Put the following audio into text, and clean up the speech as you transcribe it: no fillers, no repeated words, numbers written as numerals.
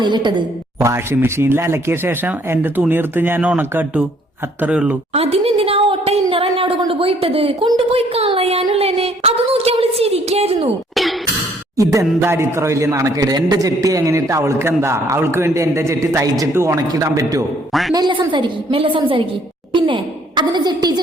ഇട്ടത്? വാഷിംഗ് മെഷീനിൽ അലക്കിയ ശേഷം എന്റെ തുണിയെടുത്ത് ഞാൻ ഉണക്കാട്ടു, അത്രേ ഉള്ളൂ. അതിനെന്തിനാ ഓട്ട ഇന്നർ എന്നെ അവിടെ കൊണ്ടുപോയി ഇട്ടത്? കൊണ്ടുപോയി കളയാനുള്ളേനെ. അത് നോക്കി അവള് ചിരിക്കായിരുന്നു. ഇതെന്താടി ഇത്ര വലിയ നാണക്കേട്? എന്റെ ചെട്ടി എങ്ങനെ ഇട്ട് അവൾക്ക് എന്താ? അവൾക്ക് വേണ്ടി എന്റെ ചെട്ടി തയ്ച്ചിട്ട് ഉണക്കിടാൻ പറ്റുമോ? മെല്ലെ സംസാരിക്ക്, മെല്ലെ സംസാരിക്ക്. പിന്നെ അതിന്റെ ജെട്ടി.